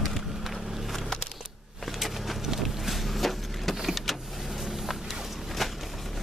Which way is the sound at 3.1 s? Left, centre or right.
Centre.